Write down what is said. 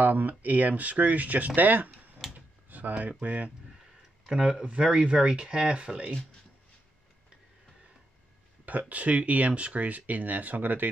Some EM screws just there. So we're going to very, very carefully put two EM screws in there. So I'm going to do